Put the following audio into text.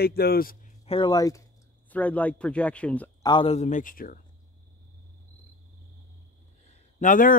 Take those hair-like, thread-like projections out of the mixture. Now there